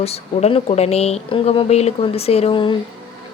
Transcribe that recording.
உடனுக்குடனே உங்கள் மொபைலுக்கு வந்து சேரும்.